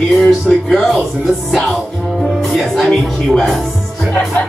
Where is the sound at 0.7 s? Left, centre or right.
Centre.